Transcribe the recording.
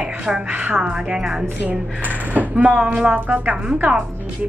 向下嘅眼線，望落個感覺易接。